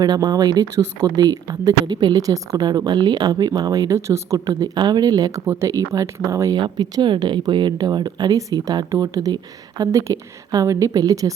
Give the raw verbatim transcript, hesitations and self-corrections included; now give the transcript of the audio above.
ఆవిడ మామయ్యని చూసుకుంది, అందుకని పెళ్లి చేసుకున్నాడు. మళ్ళీ ఆమె మామయ్యను చూసుకుంటుంది. ఆవిడే లేకపోతే ఈ పాటికి మామయ్య పిచ్చోడు అయిపోయి ఉండేవాడు అని సీత అంటూ ఉంటుంది. అందుకే ఆవిడ్ని పెళ్లి చేసుకున్నాడు.